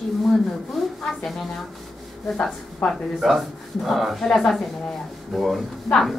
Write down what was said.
M, N, P, asemenea. Lăsați partea de sus. Da? Alea sunt asemenea iar. Bun. Da.